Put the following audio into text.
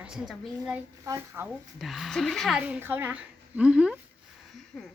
ฉันจะวิ่งไล่ต้อนเขา ได้ ฉันไม่ทารุณเขานะ อือฮึ